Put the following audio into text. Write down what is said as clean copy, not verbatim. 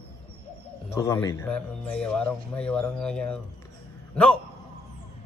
No, Su familia. Me llevaron engañado. No.